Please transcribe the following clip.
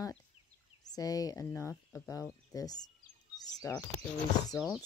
Say enough about this stuff. The results.